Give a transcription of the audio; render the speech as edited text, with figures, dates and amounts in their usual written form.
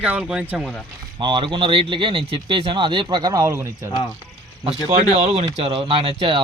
కావాలి కొనిచ్చాము కదా. మనం అనుకున్న రేట్లకే నేను చెప్పేశాను, అదే ప్రకారం ఆవులు కొనిచ్చారు. ఫస్ట్ క్వాలిటీ ఆవులు కొనిచ్చారు. నాకు నచ్చే.